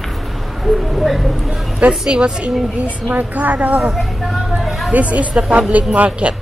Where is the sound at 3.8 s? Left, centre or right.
Centre.